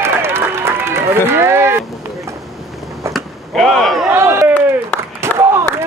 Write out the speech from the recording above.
Good.